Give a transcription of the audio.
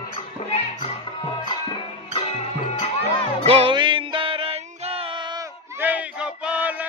Govinda Ranga Jai Gopala.